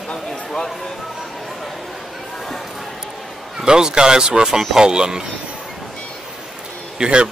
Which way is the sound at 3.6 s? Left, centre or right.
Right.